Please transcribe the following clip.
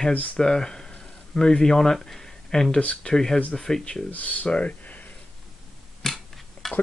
Has the movie on it, and disc 2 has the features. So click.